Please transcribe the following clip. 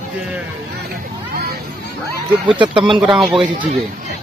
Iki pucet temen kurang apa ke siji ki?